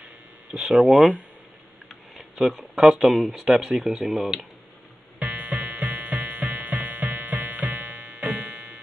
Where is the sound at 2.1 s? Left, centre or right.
Centre.